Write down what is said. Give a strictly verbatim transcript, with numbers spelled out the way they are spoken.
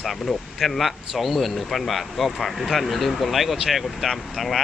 สามพันหกร้อย แท่นละ สองหมื่นหนึ่งพัน บาท ก็ฝากทุกท่านอย่าลืมกดไลค์กดแชร์กดติดตามทางร้าน